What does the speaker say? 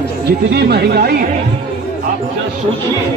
जितनी महंगाई है, आप जरा सोचिए।